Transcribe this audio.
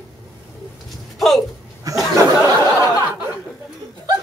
Pope.